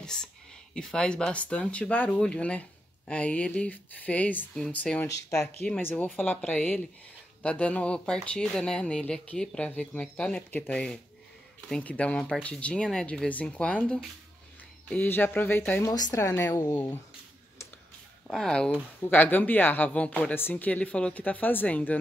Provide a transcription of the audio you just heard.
E faz bastante barulho, né? Aí ele fez, não sei onde tá aqui, mas eu vou falar pra ele, tá dando partida, né, nele aqui, pra ver como é que tá, né? Porque tem que dar uma partidinha, né, de vez em quando. E já aproveitar e mostrar, né, a gambiarra, vamos pôr assim, que ele falou que tá fazendo.